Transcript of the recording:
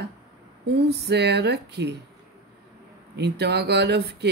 um zero aqui. Então, agora eu fiquei.